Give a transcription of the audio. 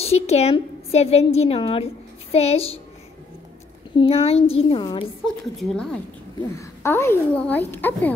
Chicken 7 dinars. Fish 9 dinars. What would you like? Yeah. I like apple.